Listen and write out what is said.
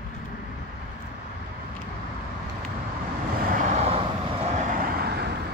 (no speech)